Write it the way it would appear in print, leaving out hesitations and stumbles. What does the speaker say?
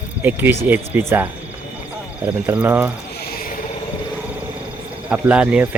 21 HPचा. तर मित्रांनो, आपला न्यू.